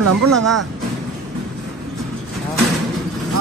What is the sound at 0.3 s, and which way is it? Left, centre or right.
Speech, centre.